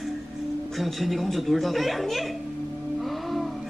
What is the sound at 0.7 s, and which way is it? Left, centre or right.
Speech, centre.